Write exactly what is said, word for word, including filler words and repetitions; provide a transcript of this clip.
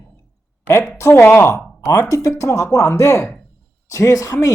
Actor와 artifact만 갖고는 안 돼. 제삼의.